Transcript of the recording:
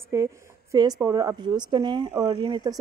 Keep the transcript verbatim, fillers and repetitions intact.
पे face powder आप use करें। और ये मेरी तरफ से।